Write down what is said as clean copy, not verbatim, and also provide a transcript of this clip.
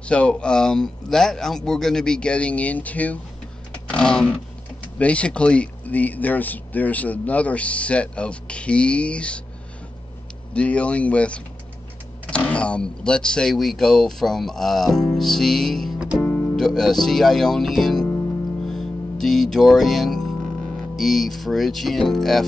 So that we're going to be getting into. Basically, there's another set of keys dealing with. Let's say we go from C Ionian, D Dorian, E Phrygian, F.